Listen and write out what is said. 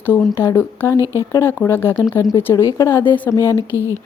ఉంటాడు. కానీ ఎక్కడా కూడా గగన్ కనిపించడు. ఇక్కడ అదే సమయానికి.